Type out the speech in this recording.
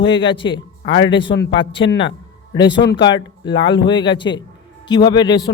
হয়ে গেছে, আর রেশন পাচ্ছেন না, রেশন কার্ড লাল হয়ে গেছে, কিভাবে রেশন?